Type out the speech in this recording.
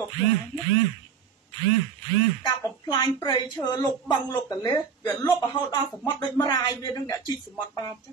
ការបំផ្លាញព្រៃឈើលុបបឹងលុបទន្លេវាលុបរហូតដល់សមុទ្រដូចម្រាយវានឹងអ្នកជីកសមុទ្របានចឹង។